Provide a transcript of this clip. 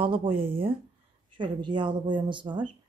Yağlı boyayı, şöyle bir yağlı boyamız var.